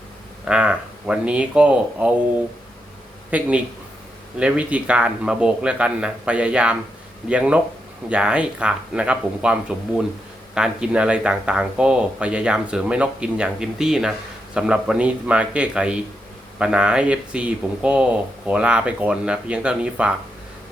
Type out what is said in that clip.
วันนี้ก็เอา เทคนิค และวิธีการมาบอกแล้วกันนะพยายามเลี้ยงนกอย่าให้ขาดนะครับผมความสมบูรณ์การกินอะไรต่างๆ ก็พยายามเสริมให้นกกินอย่างเต็มที่นะสำหรับวันนี้มาแก้ไข ปัญหาให้ FC ผมก็ขอลาไปก่อนนะเพียงเท่านี้ฝาก